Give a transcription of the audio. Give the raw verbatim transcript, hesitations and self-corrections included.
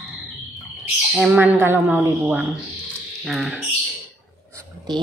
Eman kalau mau dibuang. Nah, seperti